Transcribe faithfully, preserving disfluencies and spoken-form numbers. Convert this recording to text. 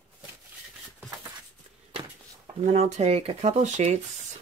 And then I'll take a couple sheets